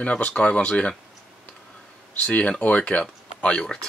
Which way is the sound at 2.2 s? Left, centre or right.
Left.